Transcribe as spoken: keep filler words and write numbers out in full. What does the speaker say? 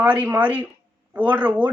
மாறி மாறி ஓடுற ஓடு.